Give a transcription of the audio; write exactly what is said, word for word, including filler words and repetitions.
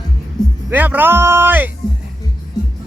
เรียบร้อย